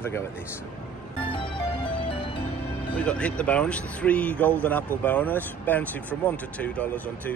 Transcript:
Have a go at this. We got hit the bonus, the 3 golden apple bonus, bouncing from $1 to $2 on 2